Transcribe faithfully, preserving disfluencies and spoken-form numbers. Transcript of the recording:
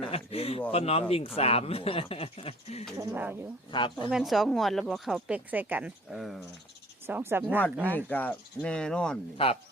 เห็นบ่ พ่อน้อมวิ่งสาม เพิ่นเว้าอยู่ ครับ ว่าแม่นสองงวดแล้วบอกเขาเป็กใส่กัน เออ สองสำนัก งวดนี้ก็แน่นอนนี่ ครับ